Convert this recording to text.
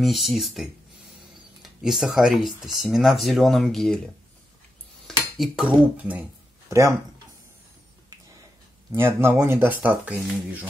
Мясистый и сахаристый, семена в зеленом геле. И крупный. Прям ни одного недостатка я не вижу.